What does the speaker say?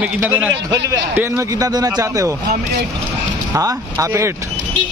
में कितना देना, 10 में कितना देना चाहते हो? हम 8। हाँ, आप 8।